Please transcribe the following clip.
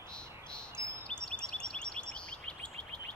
(no speech)